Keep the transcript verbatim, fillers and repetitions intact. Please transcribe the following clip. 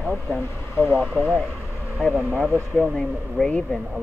Help them or walk away. I have a marvelous girl named Raven.